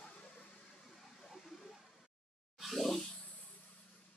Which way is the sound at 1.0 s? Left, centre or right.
Centre.